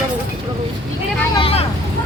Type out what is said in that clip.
इकडे बघ.